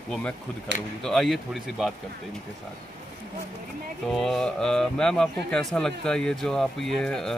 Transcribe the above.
वो मैं खुद करूँगी। तो आइए थोड़ी सी बात करते हैं इनके साथ। तो मैम, आपको कैसा लगता है ये जो आप ये